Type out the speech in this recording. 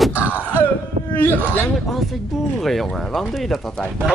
Jij moet altijd boeren, jongen. Waarom doe je dat altijd?